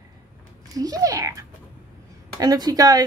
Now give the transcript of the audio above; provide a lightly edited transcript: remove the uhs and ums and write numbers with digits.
Yeah. And if you guys